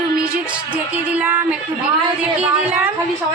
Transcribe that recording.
Music দেখিয়ে দিলাম, একটু ভিডিও দেখিয়ে দিলাম।